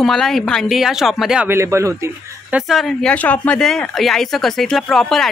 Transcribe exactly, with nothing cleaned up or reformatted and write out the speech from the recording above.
तुम्हाला ही भांडी या शॉपमध्ये अवेलेबल होतील. तर सर, या शॉपमध्ये यायचं कसं? इथला प्रॉपर.